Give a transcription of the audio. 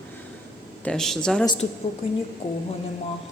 Теж зараз тут поки нікого нема.